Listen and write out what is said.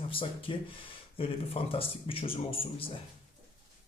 Yapsak ki öyle bir fantastik bir çözüm olsun bize.